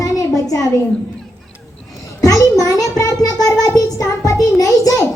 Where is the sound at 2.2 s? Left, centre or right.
Left.